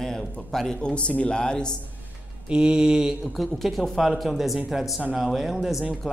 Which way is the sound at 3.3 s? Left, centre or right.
Centre.